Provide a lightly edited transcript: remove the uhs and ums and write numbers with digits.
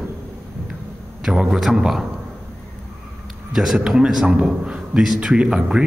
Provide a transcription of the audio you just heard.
Gyalwa Gotsangpa, Gyalsey Thokmed Sangpo. These three are great.